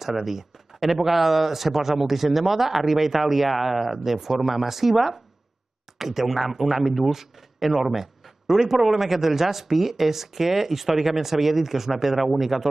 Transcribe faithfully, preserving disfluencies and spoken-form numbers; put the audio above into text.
S'ha de dir. En època se posa moltíssim de moda, arriba a Itàlia de forma massiva i té un, un àmbit d'ús enorme. L'únic problema que té el jaspi és que històricament s'havia dit que és una pedra única.